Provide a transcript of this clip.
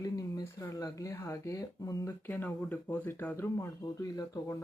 ನಿಮ್ಮ ಹೆಸರಲ್ಲಾಗಲಿ, ಹಾಗೆ ಮುಂದಕ್ಕೆ ನಾವು ಡೆಪಾಸಿಟ್ ಆದರೂ ಮಾಡ್ಬೋದು, ಇಲ್ಲ ತೊಗೊಂಡು.